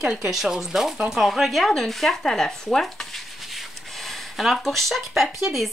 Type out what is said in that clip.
Quelque chose d'autre. Donc, on regarde une carte à la fois. Alors, pour chaque papier des